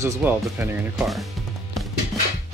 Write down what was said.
As well, depending on your car.